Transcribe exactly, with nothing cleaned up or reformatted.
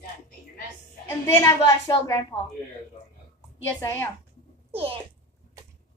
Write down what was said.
And then I'm gonna show Grandpa. Yes, I am. Yeah.